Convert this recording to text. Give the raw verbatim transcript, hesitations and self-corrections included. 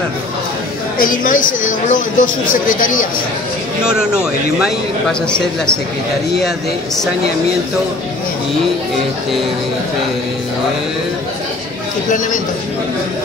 El I M A I se desdobló en dos subsecretarías. No, no, no, el I M A I pasa a ser la Secretaría de Saneamiento y, este, eh, y Planeamiento.